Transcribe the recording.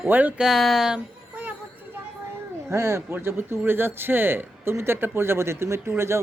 Welcome. হ্যাঁ, প্রজাপতি উড়ে যাচ্ছে। তুমি তো একটা প্রজাপতি, তুমি একটু উড়ে যাও।